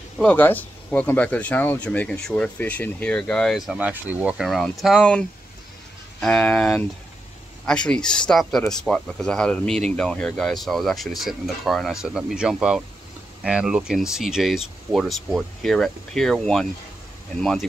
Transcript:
Hello guys, welcome back to the channel. Jamaican Shore Fishing here, guys. I'm actually walking around town and actually stopped at a spot because I had a meeting down here, guys. So I was actually sitting in the car and I said, let me jump out and look in CJ's Watersport here at Pier 1 in Monte.